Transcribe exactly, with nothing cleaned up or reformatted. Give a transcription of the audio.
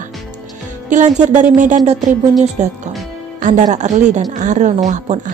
Dilansir dari medan dot tribunnews dot com, Andara Early dan Ariel Noah pun